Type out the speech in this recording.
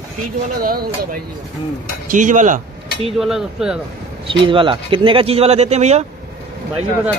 चीज वाला ज़्यादा चलता है भाई जी। चीज़ वाला? चीज वाला सबसे ज़्यादा। चीज़ वाला कितने का चीज़ वाला देते हैं भैया? भाई जी बता।